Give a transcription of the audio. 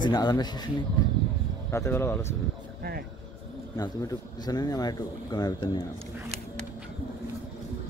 না, আজানটা শেষ হয়নি। রাতের বেলা ভালো ছিল। হ্যাঁ। না, তুমি একটু পিছনে নিয়ে আমার একটু ক্যামেরার ভিতর নিয়ে নাও।